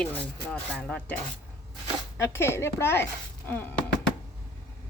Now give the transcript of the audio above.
มันล่อตาล่อใจ โอเค เรียบร้อย